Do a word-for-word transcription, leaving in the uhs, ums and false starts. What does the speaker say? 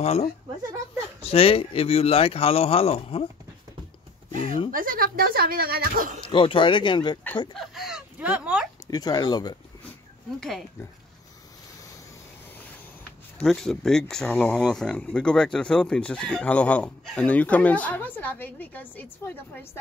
Halo? Masarap daw. Say if you like halo halo, huh? Mm-hmm. Masarap daw sabi ng anak ko. Go try it again, Vic. Quick. Do you want more? You try it a little bit. Okay. Vic's a big halo halo fan. We go back to the Philippines just to get halo halo. And then you come in. I was laughing because it's for the first time.